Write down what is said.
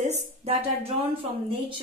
That are drawn from nature.